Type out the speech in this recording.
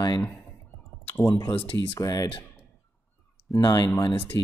1 plus t squared, 9 minus t.